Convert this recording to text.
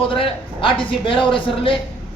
ಹೋದರೆ RTC ಬೇರೆಯವ್ರ ಹೆಸರಲ್ಲಿ.